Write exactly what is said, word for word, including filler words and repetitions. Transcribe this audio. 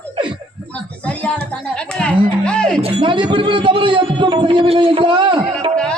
உனக்கு சரியான தண்டனை. நான் இப்படி தவறு எதுவும் செய்யவில்லை ஐயா.